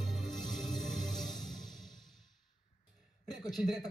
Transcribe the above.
Rieccoci in diretta.